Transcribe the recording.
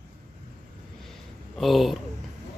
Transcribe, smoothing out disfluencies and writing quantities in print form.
और।